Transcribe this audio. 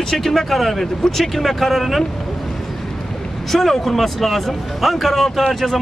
Çekilme kararı verdi. Bu çekilme kararının şöyle okunması lazım. Ankara 6 Ağır Ceza